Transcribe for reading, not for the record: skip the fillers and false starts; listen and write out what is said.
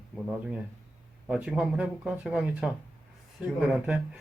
뭐 나중에, 아, 지금 한번 해볼까? 최강 2차 주민들한테?